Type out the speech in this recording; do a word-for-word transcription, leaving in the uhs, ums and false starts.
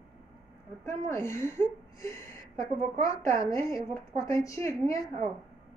Olha o tamanho. Só que eu vou cortar, né? Eu vou cortar em tirinha, ó.